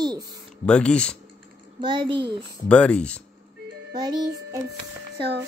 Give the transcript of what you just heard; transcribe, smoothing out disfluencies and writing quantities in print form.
Buggies. Buddies. Buddies. Buddies, and so.